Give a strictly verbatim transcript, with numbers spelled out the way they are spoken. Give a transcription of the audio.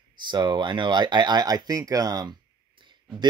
So I know I, I, I think um, this.